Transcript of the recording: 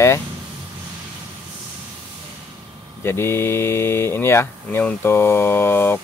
Jadi ini ya, ini untuk